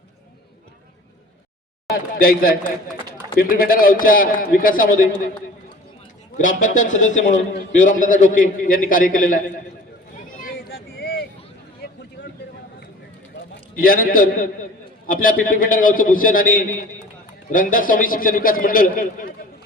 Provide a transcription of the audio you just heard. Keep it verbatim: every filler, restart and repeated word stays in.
द्यायचा आहे. पिंपरी पेंढार गावच्या विकासामध्ये ग्रामपंचायत सदस्य म्हणून देवरामदादा डोके यांनी कार्य केलेलं आहे. यानंतर आपल्या पिंपरी पेंढार गावचं भूषण आणि रंगदास स्वामी शिक्षण विकास मंडळ.